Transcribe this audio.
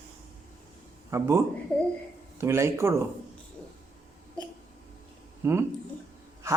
আব্বু, তুমি লাইক করো? হুম।